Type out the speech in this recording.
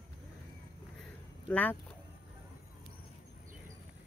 Lago.